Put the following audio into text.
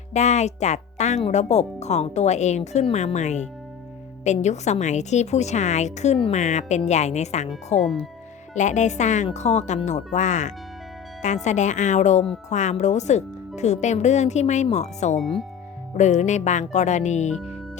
ได้จัดตั้งระบบของตัวเองขึ้นมาใหม่ เป็นยุคสมัยที่ผู้ชายขึ้นมาเป็นใหญ่ในสังคม และได้สร้างข้อกำหนดว่า การแสดงอารมณ์ความรู้สึกถือเป็นเรื่องที่ไม่เหมาะสม หรือในบางกรณี